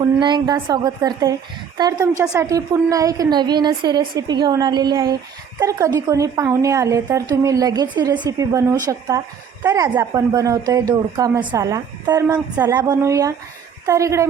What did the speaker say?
पुन्हा एकदा स्वागत करते. तर तुमच्यासाठी पुन्हा एक नवीन अशी रेसिपी घेऊन आलेली आहे. तर कधी कोणी पाहुणे आले तर तुम्ही लगेच ही रेसिपी बनवू शकता. तर आज आपण बनवतोय दोडका मसाला. तर मग चला बनवूया. तर इकडे.